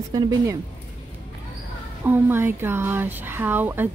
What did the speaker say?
It's gonna be new. Oh my gosh, how